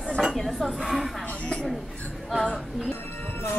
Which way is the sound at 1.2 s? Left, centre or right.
Left.